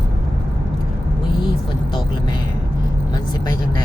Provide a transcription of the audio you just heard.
อุ้ยฝนตกแล้วแม่ มันสิไปจังใด